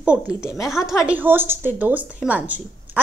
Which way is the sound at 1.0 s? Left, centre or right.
Right.